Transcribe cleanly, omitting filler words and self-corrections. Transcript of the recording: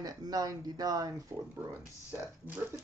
999 for the Bruins, Seth Griffith.